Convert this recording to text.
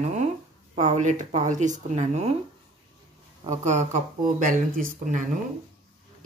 పావు లీటర్ పాలు తీసుకున్నాను. ఒక కప్పు బెల్లం తీసుకున్నాను.